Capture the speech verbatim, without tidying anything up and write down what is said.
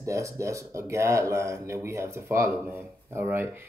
That's, that's a guideline that we have to follow, man. All right.